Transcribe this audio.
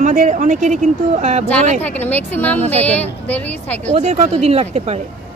আমাদের অনেকেরই কিন্তু জানা থাকে না, ম্যাক্সিমাম মেয়েদেরই সাইকেল। ওদের কতদিন লাগতে পারে?